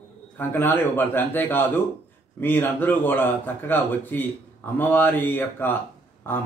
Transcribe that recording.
కంకణాలు ఇవ్వబడతాయి. అంతేకాదు, మీరందరూ కూడా చక్కగా వచ్చి అమ్మవారి యొక్క ఆ